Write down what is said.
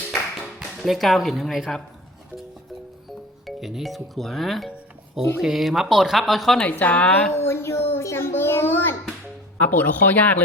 เลข9เห็นยังไงครับ เขียนให้สุดหัวนะโอเค มาโปรดครับ เอาข้อไหนจ้า สมบูรณ์อยู่สมบูรณ์ มาโปรดเอาข้อยากเลย